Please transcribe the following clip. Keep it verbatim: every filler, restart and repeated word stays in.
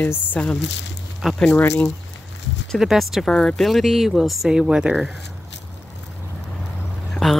Is um, up and running to the best of our ability. We'll say whether um,